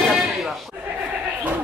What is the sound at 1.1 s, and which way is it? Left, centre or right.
Bleat, right.